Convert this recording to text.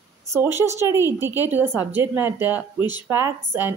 Social study indicate to the subject matter which facts and